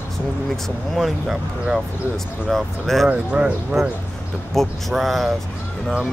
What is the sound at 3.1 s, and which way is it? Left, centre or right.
Speech, centre.